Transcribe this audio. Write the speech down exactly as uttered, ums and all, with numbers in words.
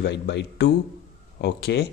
Divide by two. Okay.